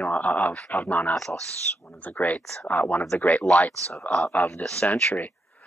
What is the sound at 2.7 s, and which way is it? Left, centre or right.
Speech, left.